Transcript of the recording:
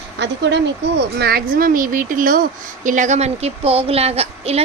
అది కూడా మీకు మ్యాక్సిమం ఈ వీటిల్లో ఇలాగ మనకి పోగులాగా ఇలా.